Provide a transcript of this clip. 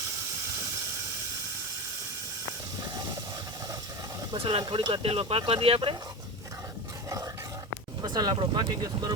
મસાલાને થોડીક વાર તેલમાં પાકવા દઈએ આપણે. મસાલો આપણો પાકી ગયો છે બરોબર.